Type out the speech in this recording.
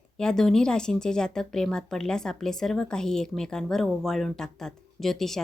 या दोन्ही राशींचे जातक प्रेमात पडल्यास आपले सर्व काही एकमेकांवर ओवाळून टाकतात. ज्योतिषात.